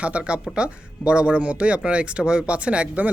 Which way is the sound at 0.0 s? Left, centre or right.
Right.